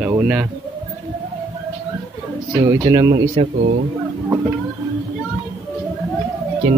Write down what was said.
Una. So ito namang isa ko.